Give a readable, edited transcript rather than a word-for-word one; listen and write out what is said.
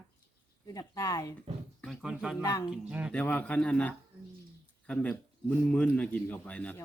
ຄືຢາກตาย บางคนเขามักกิน แต่ว่าคันอันนะ คันแบบมึนๆนะกินเข้าไปนะ